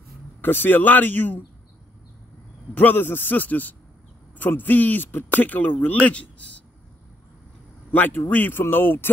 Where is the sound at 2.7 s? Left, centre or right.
Left.